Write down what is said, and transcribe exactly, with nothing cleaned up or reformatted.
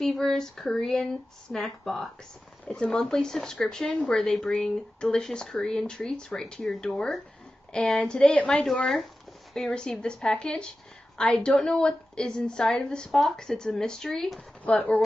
Fever's Korean Snack Box. It's a monthly subscription where they bring delicious Korean treats right to your door. And today at my door, we received this package. I don't know what is inside of this box. It's a mystery, but we're